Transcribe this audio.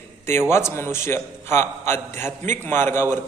तेव्हाच मनुष्य हा आध्यात्मिक मार्गावर.